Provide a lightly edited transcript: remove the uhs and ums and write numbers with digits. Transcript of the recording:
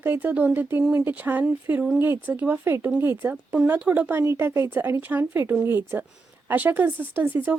टाकायचं, 2 ते 3 मिनिटं छान फिरवून घ्यायचं किंवा फेटून घ्यायचं. पुन्हा थोडं पाणी टाकायचं आणि छान फेटून घ्यायचं. अशा कन्सिस्टन्सीचं.